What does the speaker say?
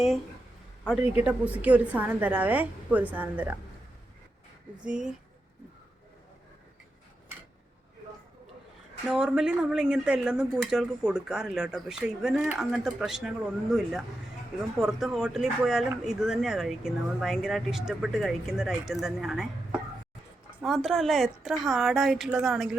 അവിടെ ഇരിക്കട്ടെ, പുസിക്ക് ഒരു സാധനം തരാവേ, ഇപ്പോൾ ഒരു സാധനം തരാം. പുസി. നോർമലി നമ്മൾ ഇങ്ങനത്തെ എല്ലൊന്നും പൂച്ചകൾക്ക് കൊടുക്കാറില്ല കേട്ടോ. പക്ഷേ ഇവന് അങ്ങനത്തെ പ്രശ്നങ്ങളൊന്നുമില്ല. ഇവൻ പുറത്ത് ഹോട്ടലിൽ പോയാലും ഇത് തന്നെയാണ് കഴിക്കുന്നത്. അവൻ ഭയങ്കരമായിട്ട് ഇഷ്ടപ്പെട്ട് കഴിക്കുന്നൊരു ഐറ്റം തന്നെയാണേ. മാത്രമല്ല എത്ര ഹാർഡായിട്ടുള്ളതാണെങ്കിലും.